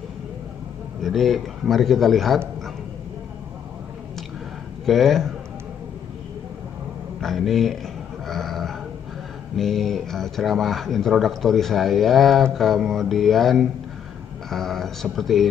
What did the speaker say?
Jadi mari kita lihat. Oke. Nah, ini ceramah introductory saya, kemudian seperti